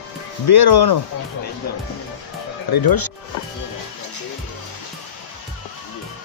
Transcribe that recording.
Beer o ano? Red Horse?